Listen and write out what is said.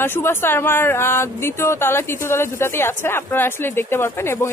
সুভাষ শর্মার দ্বিতীয় তলা, তৃতীয় তলা দুটাতেই আছে, আপনারা আসলে দেখতে পারবেন। এবং